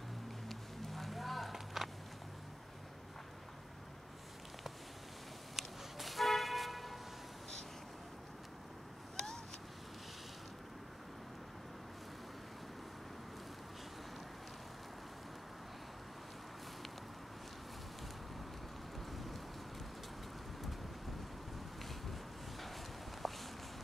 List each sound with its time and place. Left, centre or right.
0.5 s vehicle: centre
5.6 s church bell: centre
9.1 s vehicle: centre
19.1 s boat: centre
23.2 s a sound: centre